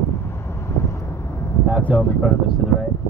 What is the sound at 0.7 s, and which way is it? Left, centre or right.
Vehicle, left.